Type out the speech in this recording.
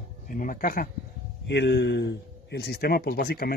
En una caja. El sistema pues básicamente.